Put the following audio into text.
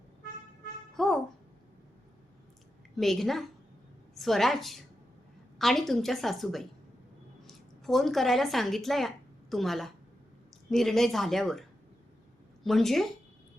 हो. मेघना, स्वराज आणि तुमच्या सासूबाई. फोन करायला सांगितलंय तुम्हाला निर्णय झाल्यावर. म्हणजे?